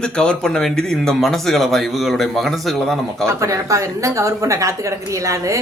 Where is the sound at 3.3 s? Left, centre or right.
Right.